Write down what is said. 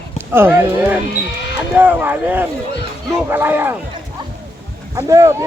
เออ อันเดอร์ไหววินลูกอะไรอ่ะ อันเดอร์